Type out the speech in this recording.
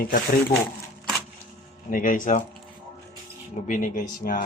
Katribo. Ni guys, oh. Lubi ni guys nga.